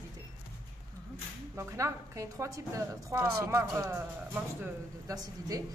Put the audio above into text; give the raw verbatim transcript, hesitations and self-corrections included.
Donc هنا كاين trois types, trois marges d'acidité.